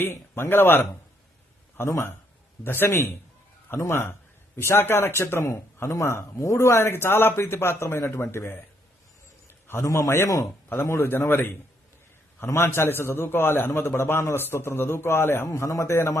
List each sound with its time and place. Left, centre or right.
0.0 s a man's voice: left
9.5 s a sound: left
9.8 s a man's voice: left
12.5 s a man's voice: left
15.4 s a man's voice: left